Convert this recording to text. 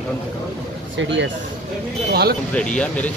CDS। Ready है मेरे।